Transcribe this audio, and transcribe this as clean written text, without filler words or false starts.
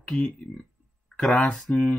Krásný.